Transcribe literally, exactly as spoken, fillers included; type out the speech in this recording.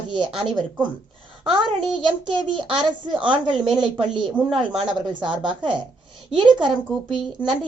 ஆகிய அனைவருக்கும் ஆரணி எம்கேவி அரசு ஆண்கள் மேல்நிலைப்பள்ளி முன்னாள் மாணவர்கள் சார்பாக இரு கரம் கூப்பி நன்றி.